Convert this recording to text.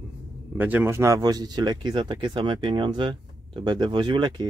Będzie można wozić leki za takie same pieniądze, to będę woził leki.